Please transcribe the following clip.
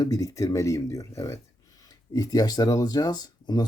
Biriktirmeliyim diyor. Evet. İhtiyaçları alacağız. Ondan